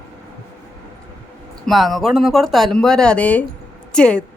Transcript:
മാങ്ങ കൊണ്ടുവന്ന് കൊടുത്താലും പോരാതെ.